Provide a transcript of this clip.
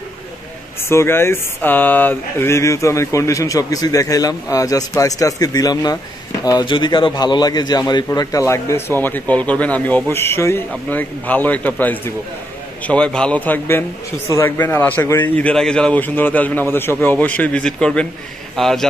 So guys, review তো আমি condition সব কিছুই দেখাইলাম, জাস্ট প্রাইসটা আজকে দিলাম না। যদি কারো ভালো লাগে যে আমার এই প্রোডাক্টটা লাগবে, সো আমাকে কল করবেন, আমি অবশ্যই আপনাকে ভালো একটা প্রাইস দিব। সবাই ভালো থাকবেন, সুস্থ থাকবেন, আর আশা করি ঈদের আগে যারা বসুন্ধরাতে আসবেন আমাদের শপে অবশ্যই ভিজিট করবেন। আর